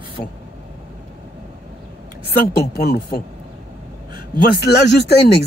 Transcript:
Fond. Sans comprendre le fond. Voici là juste un exemple.